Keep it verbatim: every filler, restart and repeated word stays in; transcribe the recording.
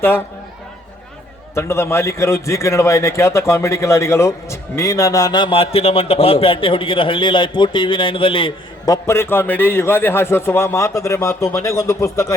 ತಂಡದ ಮಾಲೀಕರು ಜೀ ಕನ್ನಡ ವಾಹಿನಿಯ ಖ್ಯಾತ ಕಾಮಿಡಿ ಕಿಲಾಡಿಗಳು, ನೀನ ನಾನ, ಮಾತಿನ ಮಂಟಪ, ಪ್ಯಾಟೆ ಹುಡುಗಿರ ಹಳ್ಳಿ ಲೈಫು, ಟಿವಿ ನೈನ್ದಲ್ಲಿ ಬಪ್ಪರಿ ಕಾಮಿಡಿ, ಯುಗಾದಿ ಹಾಸ್ಯೋತ್ಸವ, ಮಾತಂದ್ರೆ ಮಾತು, ಮನೆಗೊಂದು ಪುಸ್ತಕ.